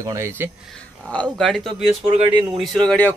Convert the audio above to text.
କ'ଣ ହେଇଛି। ଆଉ ଗାଡ଼ି ତ BS4 ଗାଡ଼ି, 19ର ଗାଡ଼ି ଆଉ।